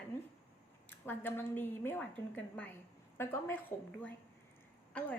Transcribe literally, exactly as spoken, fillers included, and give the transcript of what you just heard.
หวานกำลังดีไม่หวานจนเกินไป แล้วก็ไม่ขมด้วย อร่อย